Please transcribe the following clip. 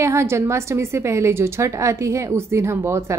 यहाँ जन्माष्टमी से पहले जो छठ आती है उस दिन हम बहुत सारा।